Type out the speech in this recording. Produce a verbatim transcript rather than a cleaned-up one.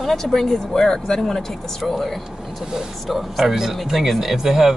I wanted to bring his wear because I didn't want to take the stroller into the store. So I was thinking if they have.